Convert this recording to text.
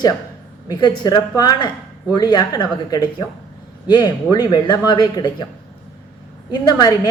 மிகச் சிறப்பான ஒளியாக நமக்கு கிடைக்கும். ஏன் ஒளி வெள்ளமாகவே கிடைக்கும். இந்த மாதிரி.